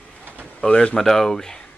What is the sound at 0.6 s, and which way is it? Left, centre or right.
Speech, centre.